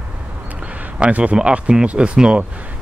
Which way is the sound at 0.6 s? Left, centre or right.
Right.